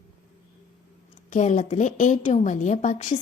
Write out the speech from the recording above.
കേരളത്തിലെ ഏറ്റവും വലിയ പക്ഷി